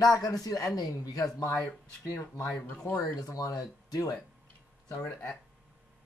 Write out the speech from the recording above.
Not gonna see the ending because my recorder doesn't want to do it. So we're gonna.